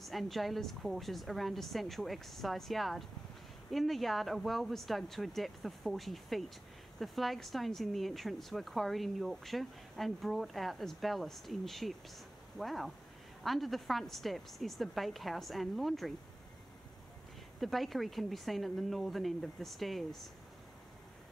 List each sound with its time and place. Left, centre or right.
0.0 s speech: centre
17.6 s speech: centre